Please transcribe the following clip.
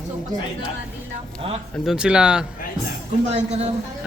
Andun sila. Kumain ka na.